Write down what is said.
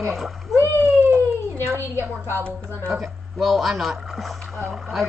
Okay. Whee! Now we need to get more cobble, because I'm out. Okay. Well, I'm not. Oh, okay.